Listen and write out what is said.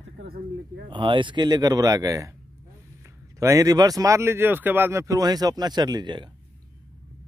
हाँ, इसके लिए गड़बड़ा गए। तो वहीं रिवर्स मार लीजिए, उसके बाद में फिर वहीं से अपना चढ़ लीजिएगा।